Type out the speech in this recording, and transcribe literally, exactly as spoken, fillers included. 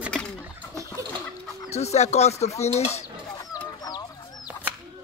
Two seconds to finish.